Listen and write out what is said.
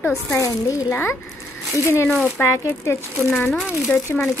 వస్తాయండి ఇలా. ఇది నేను ప్యాకెట్ తెచ్చుకున్నాను. ఇది వచ్చి మనకి